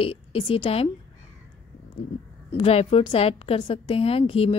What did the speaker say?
इसी time dry fruits add कर सकते हैं। घी में।